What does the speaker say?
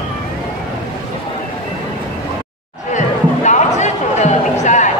是劳资组的比赛。